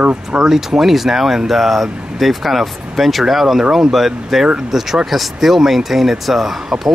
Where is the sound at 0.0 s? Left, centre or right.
Right.